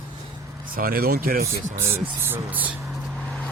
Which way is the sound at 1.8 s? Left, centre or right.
Right.